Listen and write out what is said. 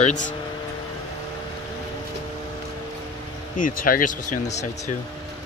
Birds. I think the tiger's supposed to be on this side too.